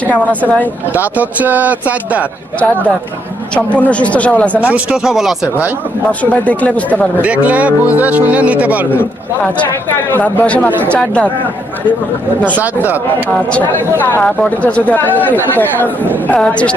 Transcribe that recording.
কেমন আছে ভাই? দাঁত হচ্ছে চার দাঁত। চার দাঁত, সম্পূর্ণ সুস্থ সবল আছে না? সুস্থ সবল আছে ভাই। দর্শক ভাই দেখলে বুঝতে পারবে। দেখলে বুঝে শুনে নিতে পারবে। আচ্ছা, দাঁত বয়সে মাত্র চার দাঁত। চার দাঁত। আচ্ছা, আর বডিটা যদি আপনাদেরকে একটু দেখানোর চেষ্টা।